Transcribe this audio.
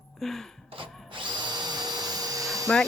มา